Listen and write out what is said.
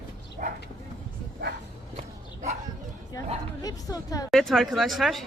Hepsi otel. Evet arkadaşlar.